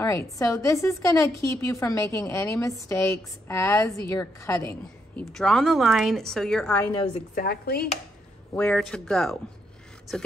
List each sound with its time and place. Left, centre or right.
0.0 s a woman's voice: centre
7.2 s speech: left
8.5 s speech: centre